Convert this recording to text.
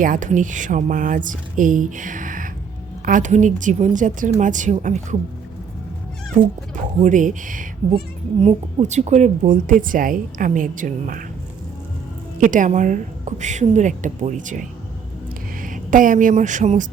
আধুনিক সমাজ, এই আধুনিক জীবনযাত্রার মাঝেও আমি খুব বুক ভরে, মুখ উঁচু করে বলতে চাই, আমি একজন মা। এটা আমার খুব সুন্দর একটা পরিচয়। তাই আমি আমার সমস্ত